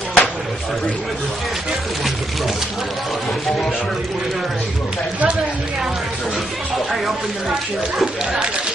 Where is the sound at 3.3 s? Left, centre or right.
Centre.